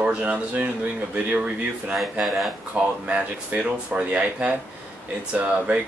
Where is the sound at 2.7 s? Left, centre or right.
Centre.